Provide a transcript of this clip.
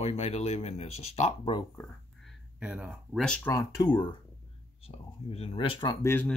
He made a living as a stockbroker and a restaurateur. So he was in the restaurant business.